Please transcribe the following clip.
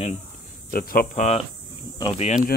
The top part of the engine.